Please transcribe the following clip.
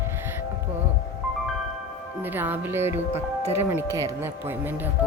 അപ്പോൾ ഇന്ന് രാവിലെ ഒരു 10:30 മണിക്കായിരുന്നു അപ്പോയിൻമെൻറ്റ്. അപ്പോൾ